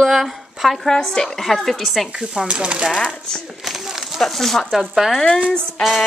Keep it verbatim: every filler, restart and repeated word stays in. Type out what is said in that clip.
Pie crust, it had fifty cent coupons on that. Got some hot dog buns. Uh,